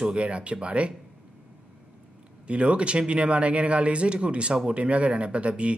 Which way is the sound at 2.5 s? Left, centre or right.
Right.